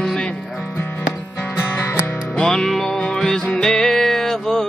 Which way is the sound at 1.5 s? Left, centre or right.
Left.